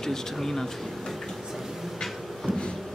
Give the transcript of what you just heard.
স্টেজটা নিয়ে নাচ করবো।